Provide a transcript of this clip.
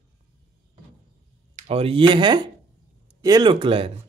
और ये है येलो कलर।